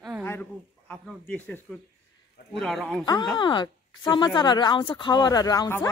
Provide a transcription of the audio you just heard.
बाहिरको आफ्नो देश देशको कुराहरू आउँछ नि त। समाचारहरू आउँछ, खबरहरू आउँछ।